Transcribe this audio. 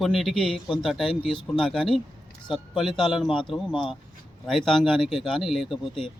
కొన్నిటికి కొంత టైం తీసుకున్నా కానీ సత్ఫలితాలను మాత్రము మా రైతాంగానికే కానీ లేకపోతే.